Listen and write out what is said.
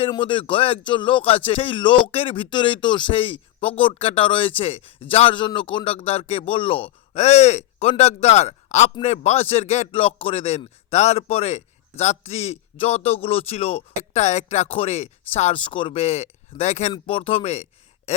এর মধ্যে কয়েকজন লোক আছে, সেই লোকের ভিতরেই তো সেই পকেট কাটা রয়েছে, যার জন্য কন্ডাক্টরকে বলল, এই কন্ডাক্টর, আপনি বাসের গেট লক করে দেন। তারপরে যাত্রী যতগুলো ছিল একটা একটা করে সার্চ করবে। দেখেন প্রথমে।